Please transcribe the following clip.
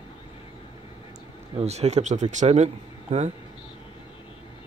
Those hiccups of excitement, huh?